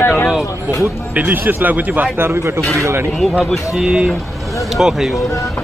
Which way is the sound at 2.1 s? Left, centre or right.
Right.